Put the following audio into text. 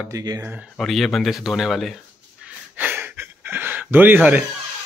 दिए गए हैं और ये बंदे से धोने वाले धो दिए सारे।